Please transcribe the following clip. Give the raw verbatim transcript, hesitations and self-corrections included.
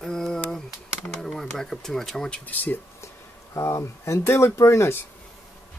Uh, I don't want to back up too much. I want you to see it. Um, and they look very nice.